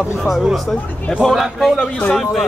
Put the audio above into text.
Lovely photo here, Steve. Hey, Paula, will you sign, please?